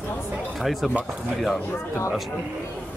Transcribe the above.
Kaiser Maximilian I.